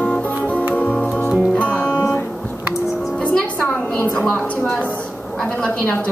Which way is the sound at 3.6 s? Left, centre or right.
Left.